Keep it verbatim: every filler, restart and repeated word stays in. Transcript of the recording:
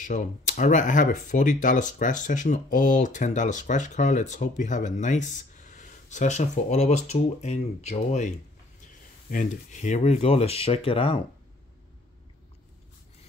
Show. All right, I have a forty dollar scratch session, all ten dollar scratch card. Let's hope we have a nice session for all of us to enjoy. And here we go. Let's check it out.